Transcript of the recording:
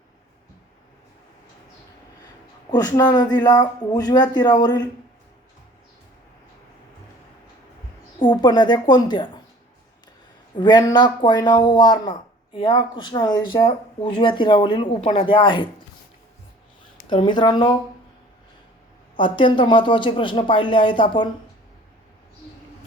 कृष्णा नदीला उजव्या तीरावरील उपनद्या कोणत्या? वेण्णा, कोयना व वारणा या कृष्णा नदीच्या उजव्या तीरावरील उपनद्या आहेत. तर मित्रांनो, अत्यंत महत्त्वाचे प्रश्न पाहिले आहेत आपण.